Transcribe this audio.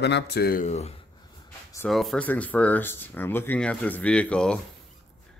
Been up to? So first things first, I'm looking at this vehicle.